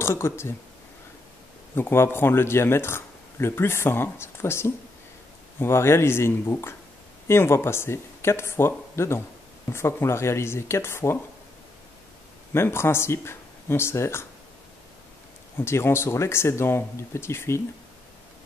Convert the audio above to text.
Côté. Donc on va prendre le diamètre le plus fin cette fois-ci. On va réaliser une boucle et on va passer 4 fois dedans. Une fois qu'on l'a réalisé 4 fois, même principe, on serre en tirant sur l'excédent du petit fil.